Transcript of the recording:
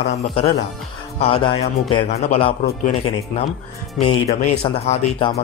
ආරම්භ කරලා ආදායම් උපය ගන්න බලාපොරොත්තු වෙන කෙනෙක් නම් මේ ඉඩම ඒ සඳහාද ඉතාමත්.